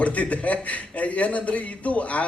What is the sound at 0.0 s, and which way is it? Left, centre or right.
A man's voice, left.